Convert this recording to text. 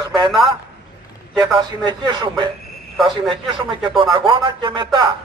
Και θα συνεχίσουμε. Θα συνεχίσουμε και τον αγώνα και μετά.